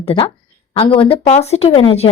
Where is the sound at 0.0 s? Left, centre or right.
Left.